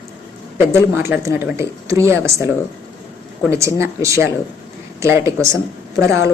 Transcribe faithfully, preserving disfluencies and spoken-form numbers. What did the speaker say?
పెద్దలు మాట్లాడుతున్నటువంటి తురియావస్థలో కొన్ని చిన్న విషయాలు క్లారిటీ కోసం పునరాలో.